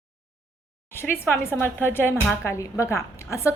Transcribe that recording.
श्री स्वामी समर्थ, जय महाकाली. बघा, असं.